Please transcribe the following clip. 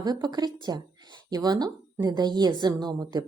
Покриття, і воно не дає земному теплу.